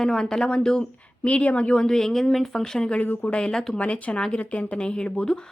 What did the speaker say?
ಅಂತಲ್ಲ, ಒಂದು ಮೀಡಿಯಮ್ ಆಗಿ ಒಂದು ಎಂಗೇಜ್ಮೆಂಟ್ ಫಂಕ್ಷನ್ಗಳಿಗೂ ಕೂಡ ಎಲ್ಲ ತುಂಬಾ ಚೆನ್ನಾಗಿರುತ್ತೆ ಅಂತಲೇ ಹೇಳ್ಬೋದು.